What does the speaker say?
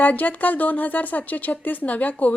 राज्यात काल 2736 नव्या कोविड.